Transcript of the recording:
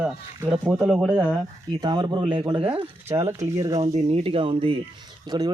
ఇక్కడ పూతలో కూడా ఈ తామర పురుగు లేకుండా చాలా క్లియర్గా ఉంది, నీట్గా ఉంది. ఇక్కడ.